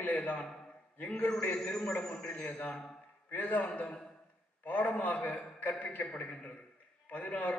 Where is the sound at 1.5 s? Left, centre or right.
Centre.